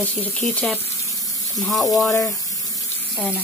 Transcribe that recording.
Just use a Q-tip, some hot water, and